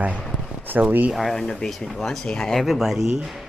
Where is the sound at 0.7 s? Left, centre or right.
Right.